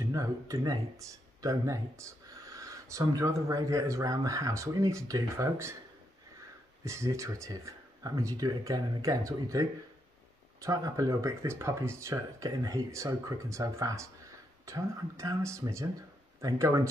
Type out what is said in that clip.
Donate some to other radiators around the house. What you need to do, folks, this is iterative. That means you do it again and again. So what you do, tighten up a little bit. This puppy's getting the heat so quick and so fast. Turn it down a smidgen, then go and